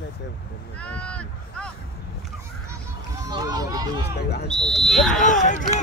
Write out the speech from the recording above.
Let that right quick. You know what you had to do is stay. I told you.